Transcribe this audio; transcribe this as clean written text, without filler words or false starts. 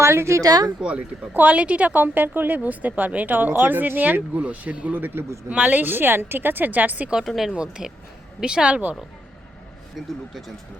Quality পাবেন। কোয়ালিটিটা compare করলে বুঝতে পারবেন এটা অরিজিনাল শেডগুলো দেখলে বুঝবেন। মালয়েশিয়ান, ঠিক আছে, জার্সি কটনের মধ্যে বিশাল বড়। কিন্তু লুকটা চেঞ্জ করে।